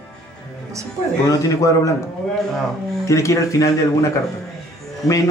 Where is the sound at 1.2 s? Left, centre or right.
Left.